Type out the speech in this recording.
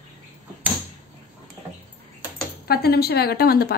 10 நிமிஷம் வேகட்டும், வந்து.